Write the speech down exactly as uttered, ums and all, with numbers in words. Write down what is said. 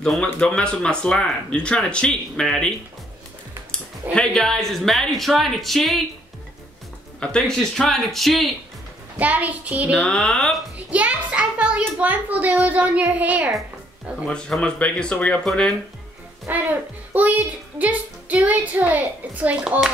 Don't, don't mess with my slime. You're trying to cheat, Maddie. Hey guys, is Maddie trying to cheat? I think she's trying to cheat. Daddy's cheating. Nope. Yes, I felt your blindfold. It was on your hair. Okay. How much, how much baking soda we got put in? I don't. Well, you just do it till it, it's like all.